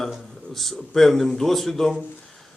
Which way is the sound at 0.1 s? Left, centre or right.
Centre.